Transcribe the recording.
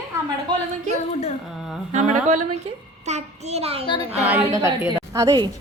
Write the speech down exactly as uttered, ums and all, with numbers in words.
അമ്മയുടെ കോലം നോക്കി, അമ്മയുടെ കോലം നോക്കി. ആയുധം തട്ടിയത്. അതേ.